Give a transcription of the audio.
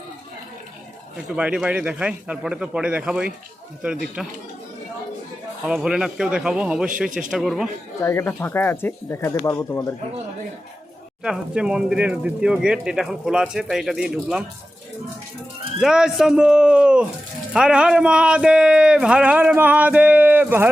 একটু বাইরে বাইরে দেখাই, তারপরে তো পরে দেখাবোই ভিতরের দিকটা। বাবা ভোলেনাথকেও দেখাবো, অবশ্যই চেষ্টা করব। জায়গাটা ফাঁকা আছে, দেখাতে পারবো তোমাদেরকে। এটা হচ্ছে মন্দিরের দ্বিতীয় গেট, এটা এখন খোলা আছে, তাই এটা দিয়ে ঢুকলাম। জয় শম্ভু, হর হর মহাদেব, হর হর মহাদেব, হর।